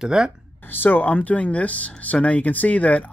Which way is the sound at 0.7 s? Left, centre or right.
Left.